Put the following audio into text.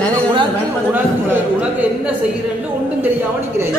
உனக்கு என்ன செய்யறேன்னு ஒன்றும் தெரியாம நிக்கிறேன்.